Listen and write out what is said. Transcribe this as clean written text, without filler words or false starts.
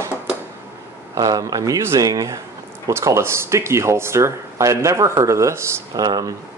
I'm using what's called a sticky holster. I had never heard of this.